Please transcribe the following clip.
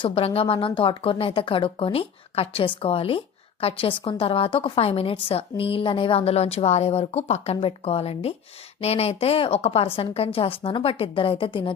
శుభ్రంగా మనం తోటకూరని అయితే కడుక్కొని కట్ చేసుకోవాలి. కట్ చేసుకున్న తర్వాత ఒక 5 మినిట్స్ నీళ్ళు అనేవి అందులోంచి వారే వరకు పక్కన పెట్టుకోవాలండి. నేనైతే ఒక పర్సన్ కని చేస్తున్నాను, బట్ ఇద్దరైతే తినొచ్చు.